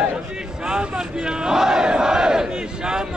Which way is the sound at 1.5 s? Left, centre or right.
Centre.